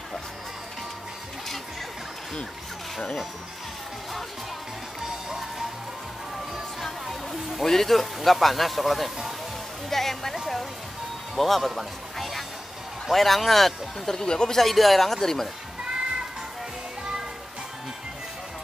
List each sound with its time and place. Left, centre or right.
7.6 s a man's voice: centre
9.8 s a sound: centre
11.3 s a man's voice: centre
14.0 s speech: left
14.6 s speech: centre